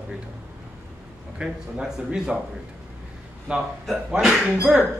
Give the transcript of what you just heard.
Operator. Okay, so that's the Riesz operator. Now, when you invert